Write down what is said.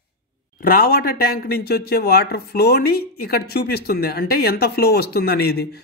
రా water tank నుంచి వచ్చే వాటర్ ఫ్లోని ఇక్కడ చూపిస్తుంది, అంటే ఎంత ఫ్లో వస్తుంది అనేది.